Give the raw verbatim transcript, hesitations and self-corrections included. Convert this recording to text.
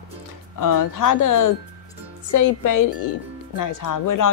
呃，它的这一杯奶茶味道。